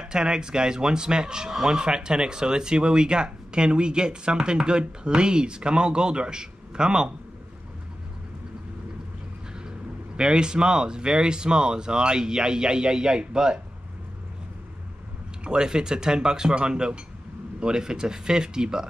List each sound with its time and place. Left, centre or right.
0.0 s speech: centre
9.7 s speech: centre
15.4 s speech: centre